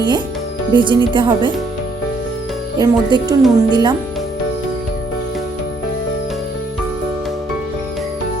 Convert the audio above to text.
নিয়ে ভেজে নিতে হবে। এর মধ্যে একটু নুন দিলাম।